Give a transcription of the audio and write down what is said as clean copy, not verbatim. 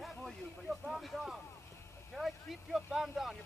Keep your bum down. Okay, keep your bum down.